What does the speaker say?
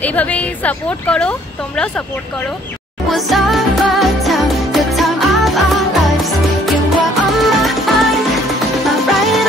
এইভাবেই সাপোর্ট করো, তোমরাও সাপোর্ট করো। Was summertime, the time of our lives. You were on my mind, my right.